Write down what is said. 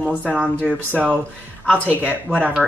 Almost dead on dupe, so I'll take it, whatever.